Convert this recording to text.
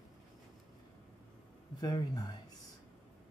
Very nice.